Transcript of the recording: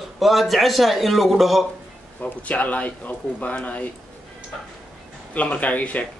Oo aad jeceshahay in lagu dhaho? Waa ku jeclahay, waa kuu baahanahay, lambarkaaga ii sheeg.